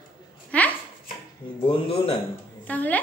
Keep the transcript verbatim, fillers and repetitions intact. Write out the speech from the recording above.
হ্যাঁ, বন্ধু না। তাহলে?